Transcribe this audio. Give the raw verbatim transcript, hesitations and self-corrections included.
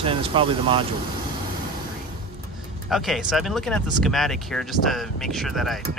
And it's probably the module. Okay, so I've been looking at the schematic here just to make sure that I know.